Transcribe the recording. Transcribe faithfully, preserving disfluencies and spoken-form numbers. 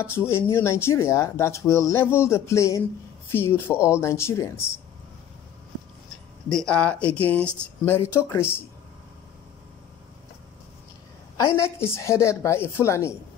To a new Nigeria that will level the playing field for all Nigerians. They are against meritocracy. I N E C is headed by a Fulani.